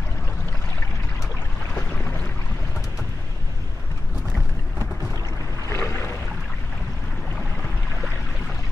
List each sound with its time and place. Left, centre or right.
5.7 s boat: left